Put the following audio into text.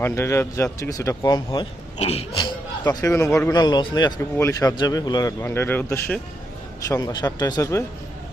ভান্ডারিয়ার যাত্রী কিছুটা কম হয়। তো আজকে কোনো বরগুনার লস নেই, আজকে পূবালী 7 যাবে হুলারহাট ভান্ডারিয়ার উদ্দেশ্যে, সন্ধ্যা 7টায় ছাড়বে।